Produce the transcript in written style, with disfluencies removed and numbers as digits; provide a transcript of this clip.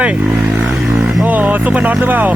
โอ้ซุปเปอร์น็อตหรือเปล่า